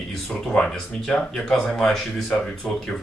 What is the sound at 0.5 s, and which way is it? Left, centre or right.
Speech, centre.